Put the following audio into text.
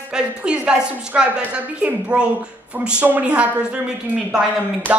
Guys, please, guys, subscribe, guys. I became broke from so many hackers. They're making me buy them McDonald's.